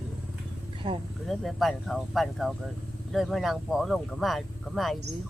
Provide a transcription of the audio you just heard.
ค่ะ ก็เลยไปปั่นเขาปั่นเขาก็เลยมานั่งปอลงก็มาอีหลี